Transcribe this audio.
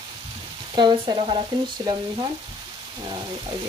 ከበሰለ በኋላ ትንሽ ስለሚሆን።